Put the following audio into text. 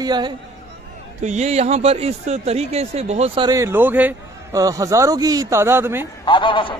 लिया है। तो ये यहाँ पर इस तरीके से बहुत सारे लोग हैं, हजारों की तादाद में।